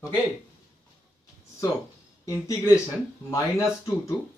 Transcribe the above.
Okay, so integration minus 2 to